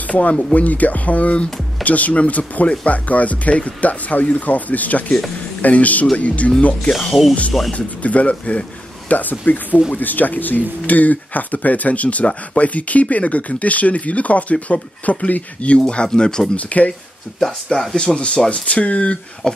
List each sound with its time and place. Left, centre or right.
0.0 s speech: left
6.9 s speech: centre
7.7 s speech: left
9.1 s speech: left
15.9 s speech: left
16.5 s speech: left
17.4 s speech: centre
17.9 s speech: left
19.4 s speech: centre